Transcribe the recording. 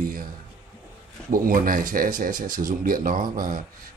Bộ nguồn này sẽ sử dụng điện đó và.